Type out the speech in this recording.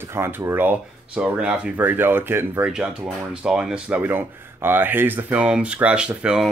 The contour at all. So we're gonna have to be very delicate and very gentle when we're installing this so that we don't haze the film, scratch the film.